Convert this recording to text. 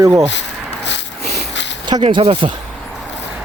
이거 찾긴 찾았어.